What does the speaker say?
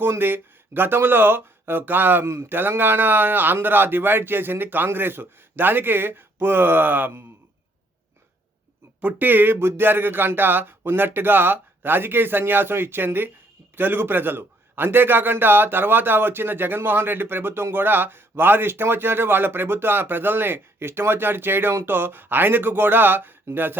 ఉంది. గతంలో తెలంగాణ ఆంధ్ర డివైడ్ చేసింది కాంగ్రెస్. దానికి పుట్టి బుద్ధి అరగకంట ఉన్నట్టుగా రాజకీయ సన్యాసం ఇచ్చింది తెలుగు ప్రజలు. అంతేకాకుండా తర్వాత వచ్చిన జగన్మోహన్ రెడ్డి ప్రభుత్వం కూడా వారు ఇష్టం వచ్చినట్టు వాళ్ళ ప్రభుత్వ ప్రజల్ని ఇష్టం వచ్చినట్టు చేయడంతో ఆయనకు కూడా.